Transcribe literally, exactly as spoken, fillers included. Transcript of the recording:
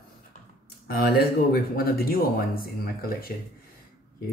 Uh, let's go with one of the newer ones in my collection. Here.